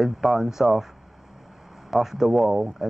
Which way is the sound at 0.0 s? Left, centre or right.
Centre.